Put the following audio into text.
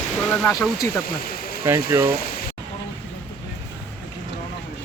কল্যাণে আসা উচিত আপনার। Thank you.